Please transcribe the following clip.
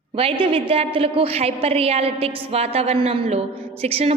వైద్య విద్యార్థులకు హైపర్ రియాలిటిక్స్ వాతావరణంలో శిక్షణ.